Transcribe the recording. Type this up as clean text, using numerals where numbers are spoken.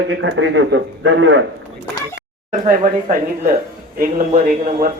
खात्री देतो. धन्यवाद. साहेबांनी सांगितलं, एक नंबर, एक नंबर.